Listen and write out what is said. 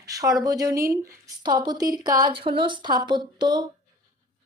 সর্বজনীন স্থপতির কাজ হলো স্থাপত্য।